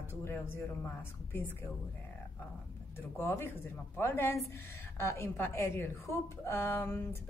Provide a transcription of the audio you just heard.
Ure oziroma skupinske ure na drogovih oziroma pole dance in pa aerial hoop, se